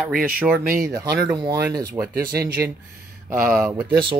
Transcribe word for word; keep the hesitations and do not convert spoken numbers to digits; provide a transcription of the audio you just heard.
That reassured me the hundred and one is what this engine, uh, with this